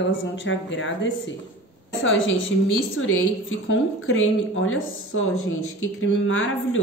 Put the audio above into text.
Elas vão te agradecer. Olha só, gente, misturei, ficou um creme. Olha só, gente, que creme maravilhoso.